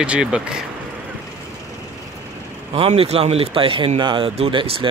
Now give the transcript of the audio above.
يجيبك. هام ليك لأهم اللي طايحين دولة إسلامية.